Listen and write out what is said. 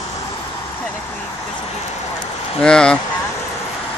Technically, this will be the fourth. Yeah.